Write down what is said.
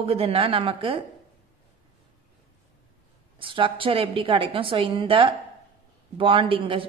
போகுதுன்னா நமக்கு ஸ்ட்ரக்சர் எப்படி கிடைக்கும்? ஸோ இந்த பாண்ட் இங்கே.